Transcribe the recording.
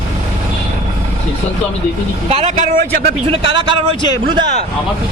Section তো আমি দেখিনি। কারা কারা রয়েছে আপনার পিছনে? কারা কারা রয়েছে বুলুদা? আমার।